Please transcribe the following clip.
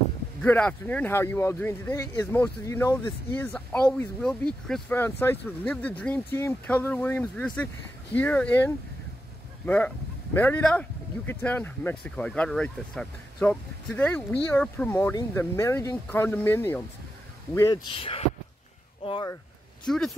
Good afternoon, how are you all doing today? As most of you know, this is, always will be, Chris Van Sice with Live the Dream Team, Keller Williams Real Estate, here in Merida, Yucatan, Mexico. I got it right this time. So today we are promoting the Meridan condominiums, which are 2 to